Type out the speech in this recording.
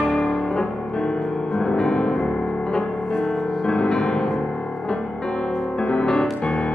(no speech)